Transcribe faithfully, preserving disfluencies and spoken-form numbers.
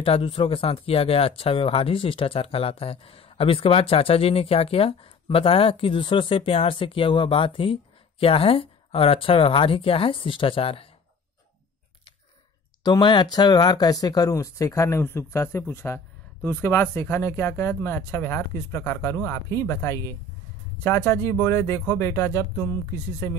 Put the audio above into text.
बेटा, दूसरों के साथ किया गया अच्छा व्यवहार ही शिष्टाचार कहलाता है। अब इसके बाद चाचा जी ने क्या किया, बताया कि दूसरों से प्यार से किया हुआ बात ही क्या है और अच्छा व्यवहार ही क्या है, शिष्टाचार है। तो मैं अच्छा व्यवहार कैसे करूं, शेखर ने उत्सुकता से पूछा। तो उसके बाद शेखर ने क्या कहा, मैं अच्छा व्यवहार किस प्रकार करूं, आप ही बताइए। चाचा जी बोले, देखो बेटा, जब तुम किसी से।